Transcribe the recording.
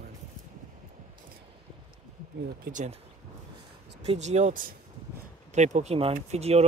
The pigeon. It's Pidgeot. Play Pokemon. Pidgeotto.